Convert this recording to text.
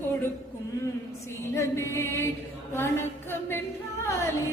கொடுக்கும் சீலனே வணக்கம் என்றால்.